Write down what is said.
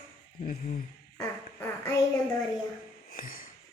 ആ, അതിനെന്താ പറയാ?